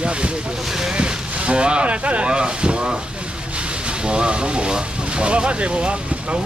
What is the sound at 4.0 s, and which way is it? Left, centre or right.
Speech, right.